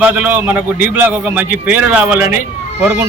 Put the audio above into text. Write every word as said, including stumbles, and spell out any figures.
హైదరాబాద్లో మనకు D block ఒక మంచి పేరు రావాలని కోరుకుంటున్నాను.